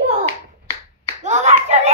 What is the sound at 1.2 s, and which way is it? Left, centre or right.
Clapping, right.